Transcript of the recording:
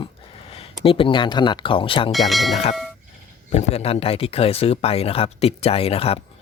นี่เป็นงานถนัดของช่างยันเลยนะครับ เพื่อนๆท่านใดที่เคยซื้อไปนะครับ ติดใจนะครับ